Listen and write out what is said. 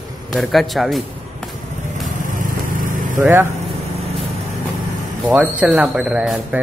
घर का चाबी। तो यार बहुत चलना पड़ रहा है यार।